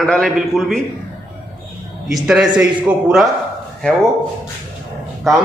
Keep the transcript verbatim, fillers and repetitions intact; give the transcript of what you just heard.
डालें बिल्कुल भी। इस तरह से इसको पूरा है वो काम।